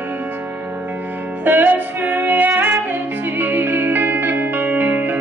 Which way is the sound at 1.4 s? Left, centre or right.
Right.